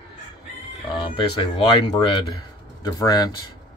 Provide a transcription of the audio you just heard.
Basically line bred DeVriendt.